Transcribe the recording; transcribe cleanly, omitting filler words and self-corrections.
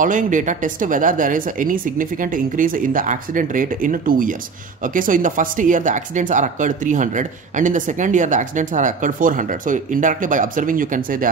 Following data, test whether there is any significant increase in the accident rate in 2 years. Okay, so in the first year the accidents are occurred 300, and in the second year the accidents are occurred 400. So indirectly by observing you can say they